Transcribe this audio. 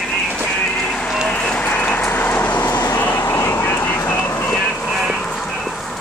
Bringe i folket, han bringer de fattige frelse.